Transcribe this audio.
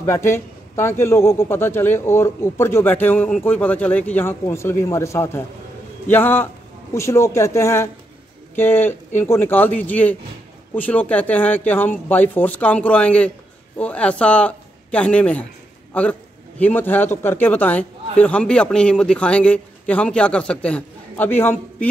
बैठें ताकि लोगों को पता चले और ऊपर जो बैठे हुए हैं उनको भी पता चले कि यहाँ कौंसिल भी हमारे साथ है। यहाँ कुछ लोग कहते हैं कि इनको निकाल दीजिए, कुछ लोग कहते हैं कि हम बाई फोर्स काम करवाएंगे। तो ऐसा कहने में है, अगर हिम्मत है तो करके बताएं, फिर हम भी अपनी हिम्मत दिखाएंगे कि हम क्या कर सकते हैं। अभी हम।